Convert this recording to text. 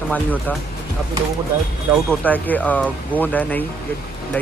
इस्तेमाल नहीं होता। काफ़ी लोगों को डाउट होता है कि गोंद है, नहीं, ये।